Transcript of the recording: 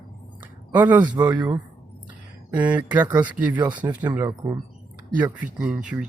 O rozwoju krakowskiej wiosny w tym roku i o kwitnięciu.